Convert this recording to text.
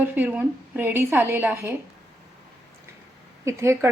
फिरवून रेडी झालेला आहे. इथे.